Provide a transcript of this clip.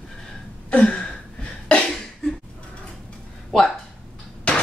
What?